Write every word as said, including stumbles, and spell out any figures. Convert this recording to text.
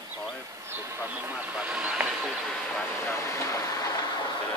ขอให้สมความมุ่งมั่นปรารถนาในที่ทุกปรารถนาทุกเมื่อ เจริญ